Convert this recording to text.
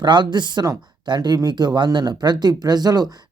ప్రార్థిస్తున్నాం తండ్రి. మీకు వందన. ప్రతి ప్రజలు.